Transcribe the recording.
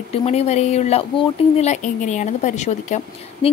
8 മണി വരെയുള്ള വോട്ടിംഗ് നില എങ്ങനെയാണെന്ന് പരിശോധിക്കാം.